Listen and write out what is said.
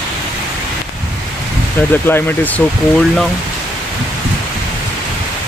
That the climate is so cold now.